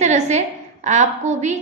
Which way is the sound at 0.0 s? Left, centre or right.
Right.